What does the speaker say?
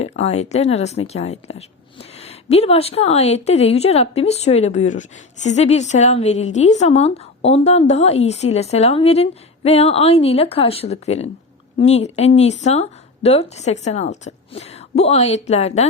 Ayetlerin arasındaki ayetler. Bir başka ayette de Yüce Rabbimiz şöyle buyurur. Size bir selam verildiği zaman ondan daha iyisiyle selam verin veya aynıyla karşılık verin. En-Nisa 4:86. Bu ayetlerden